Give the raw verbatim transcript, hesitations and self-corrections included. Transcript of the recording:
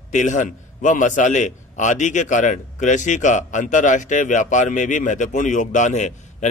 तिलहन व मसाले आदि के कारण कृषि का अंतर्राष्ट्रीय व्यापार में भी महत्वपूर्ण योगदान है।